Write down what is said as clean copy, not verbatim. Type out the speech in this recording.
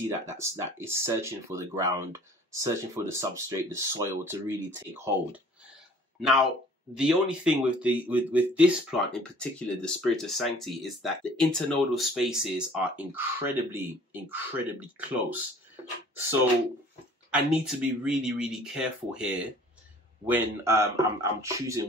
That is searching for the ground, searching for the substrate, the soil to really take hold. Now, the only thing with this plant in particular, the Spiritus Sancti, is that the internodal spaces are incredibly, incredibly close. So I need to be really, really careful here when I'm choosing.